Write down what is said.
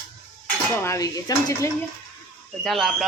તો આવી ગયા, ચમચી લઈ ગયા. તો ચાલો આપણે.